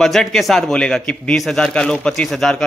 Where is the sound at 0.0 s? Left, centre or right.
Centre.